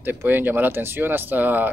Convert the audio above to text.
te pueden llamar la atención hasta